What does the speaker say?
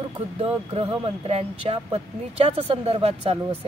खुद्द गृहमंत्र्यांच्या पत्नीच्याच संदर्भात चालू असेल.